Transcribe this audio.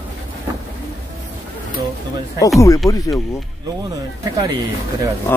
그거 왜 버리세요, 그거? 요거는 색깔이 그래가지고.